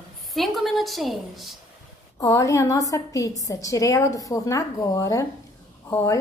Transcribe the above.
5 minutinhos. Olhem a nossa pizza. Tirei ela do forno agora. Olha.